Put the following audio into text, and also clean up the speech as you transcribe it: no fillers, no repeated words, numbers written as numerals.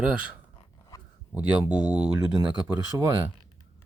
Береш. От я був у людини, яка перешиває.